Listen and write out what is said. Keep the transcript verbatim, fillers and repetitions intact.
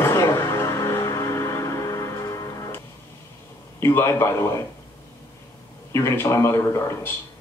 Clear. You lied, by the way. You were gonna kill my mother regardless.